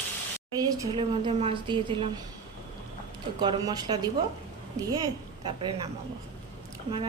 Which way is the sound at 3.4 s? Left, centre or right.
Centre.